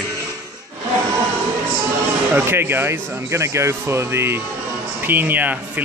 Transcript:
Okay guys, I'm gonna go for the Piña.